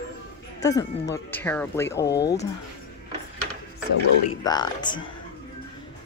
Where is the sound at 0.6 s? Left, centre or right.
Centre.